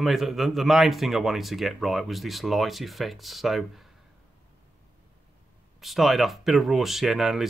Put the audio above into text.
For me, the main thing I wanted to get right was this light effect. So started off a bit of raw sienna and